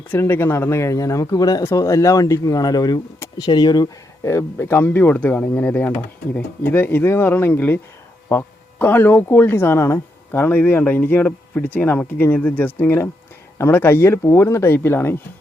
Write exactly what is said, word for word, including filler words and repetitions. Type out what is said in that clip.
Accident ഒക്കെ നടന്നു കഴിഞ്ഞാൽ നമുക്കിവിടെ സോ എല്ലാ വണ്ടിക്കും കാണാമല്ലോ ഒരു ചെറിയൊരു ഏഹ്, കമ്പി കൊടുത്ത് കാണും ഇങ്ങനെ. ഇത് കണ്ടോ, ഇത് ഇത് ഇത് എന്ന് പറയണമെങ്കിൽ പക്കാ ലോ ക്വാളിറ്റി സാധനമാണ്. കാരണം ഇത് കണ്ടോ, എനിക്കിവിടെ പിടിച്ചിങ്ങനെ അമക്കി കഴിഞ്ഞാൽ ജസ്റ്റ് ഇങ്ങനെ നമ്മുടെ കയ്യിൽ പോരുന്ന ടൈപ്പിലാണ്.